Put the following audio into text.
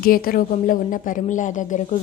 గీత రూపంలో ఉన్న పరిమళ దగ్గరకు.